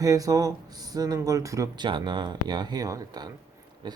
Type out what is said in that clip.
해서 쓰는 걸 두렵지 않아야 해요, 일단. 그래서